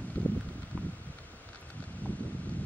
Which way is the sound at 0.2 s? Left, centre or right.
Left.